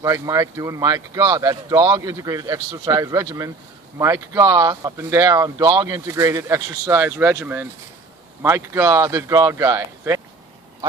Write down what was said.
Like Mike doing Mike Gaw. That's dog integrated exercise regimen. Mike Gaw, up and down, dog integrated exercise regimen. Mike Gaw, the dog guy.